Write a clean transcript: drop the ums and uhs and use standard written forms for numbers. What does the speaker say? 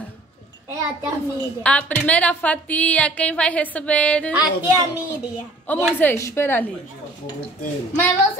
É a tia Miriam. A primeira fatia, quem vai receber? A tia Miriam. Ô Moisés, espera ali. Mas você.